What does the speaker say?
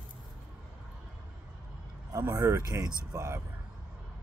I'm a hurricane survivor.